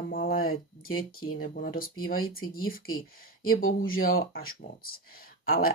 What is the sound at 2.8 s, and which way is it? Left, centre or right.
Speech, left.